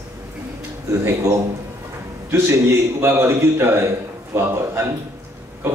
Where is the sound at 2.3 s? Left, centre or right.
Right.